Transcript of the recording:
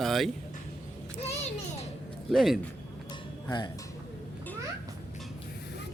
তাই প্লেন, হ্যাঁ।